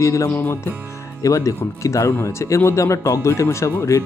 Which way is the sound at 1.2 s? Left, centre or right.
Left.